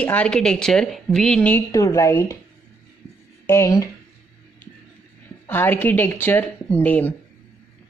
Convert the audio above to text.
Architecture, we need to write end architecture name.